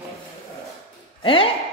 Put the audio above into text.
¿Eh?